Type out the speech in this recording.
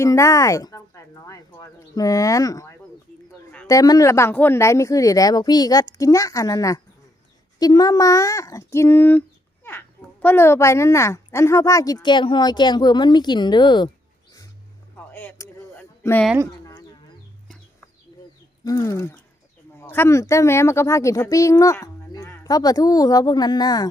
กินได้ ตั้งแต่น้อยพอ เหมือน แต่มันละบางคนได้ไม่คือเดี๋ยวได้บอกพี่ก็กินยะอันนั้นน่ะ กินมาม่ากิน พอเลอไปนั่นน่ะ อันเฮาพากินแกงหอยแกงเพิ่มมันไม่กินเด้อ เขาแอบไม่คืออัน แม่น คำแต่แม่มันก็พากินทอปปิ้งเนาะ ทอปลาทูทอพวกนั้นน่ะ